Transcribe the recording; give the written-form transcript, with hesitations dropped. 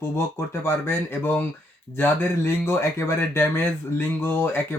উপভোগ করতে পারবেন। এবং যাদের লিঙ্গ একেবারে ড্যামেজ, লিঙ্গ একেবারে।